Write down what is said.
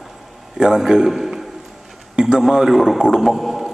எனக்கு இந்த மாதிரி ஒரு குடும்பம்.